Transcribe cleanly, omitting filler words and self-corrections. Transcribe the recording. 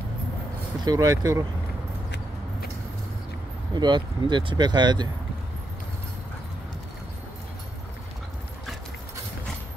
이쪽으로 와, 이쪽으로. 이리 와. 이제 집에 가야지.